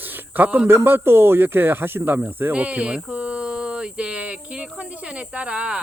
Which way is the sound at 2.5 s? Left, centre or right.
Right.